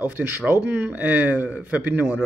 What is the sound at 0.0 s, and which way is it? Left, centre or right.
A man's voice, right.